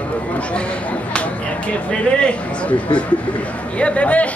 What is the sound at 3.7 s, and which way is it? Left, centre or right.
Speech, left.